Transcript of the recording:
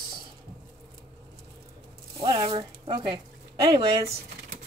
Whatever. Okay. Anyways.